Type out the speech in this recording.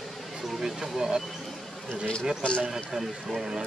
សួរវាចុះបើអត់និយាយគ្នាប៉ុណ្ណឹងហើយធ្វើមិនស្រួលឥឡូវ។